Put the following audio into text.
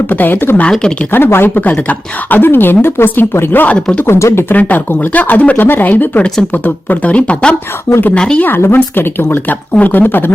30,000க்கு மேல கிடைக்கிறதுக்கான வாய்ப்புகள் இருக்கு. அதுவும் நீங்க எந்த போஸ்டிங் போறீங்களோ அதை பொறுத்து கொஞ்சம் டிஃபரெண்டா இருக்கும் உங்களுக்கு. அது மட்டும் இல்லாம ரயில்வே ப்ரொடக்ஷன் பொறுத்தவரையும் பார்த்தா உங்களுக்கு நிறைய அலவன்ஸ் கிடைக்கும் உங்களுக்கு. உங்களுக்கு வந்து பார்த்தோம்னா.